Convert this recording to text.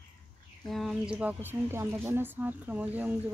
ꯃꯌꯥꯝ ꯖꯨꯕꯥ ꯀꯨꯁꯨꯝ ꯀꯌꯥꯝ ꯐꯖꯅ ꯁꯥꯠꯈ꯭ꯔꯃꯣ ꯌꯦꯡꯉꯨ꯫